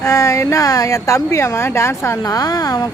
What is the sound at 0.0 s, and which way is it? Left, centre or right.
Speech, left.